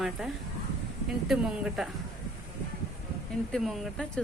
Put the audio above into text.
ఇంటి ముంగట.